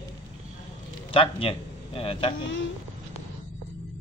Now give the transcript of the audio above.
Chắc nhỉ? Chắc.